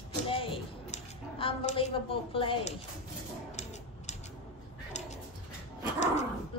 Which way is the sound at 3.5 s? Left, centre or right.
Centre.